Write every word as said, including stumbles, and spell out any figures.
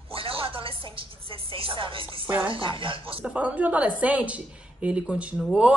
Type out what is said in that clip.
Ela é um adolescente de dezesseis anos. Foi alertado. Você tá falando de um adolescente? Ele continuou.